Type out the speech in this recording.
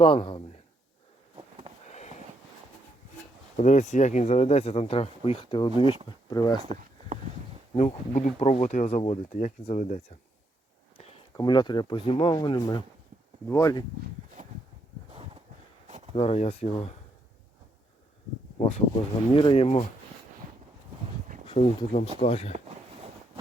Штанга, блін. Подивитися, як він заведеться, там треба поїхати одну віч привезти. Ну, буду пробувати його заводити, як він заведеться. Акумулятор я познімав, вони в мене в підвалі. Зараз я його масовко заміряємо. Що він тут нам скаже?